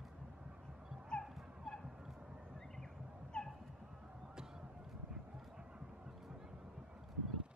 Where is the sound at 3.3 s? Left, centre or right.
Centre.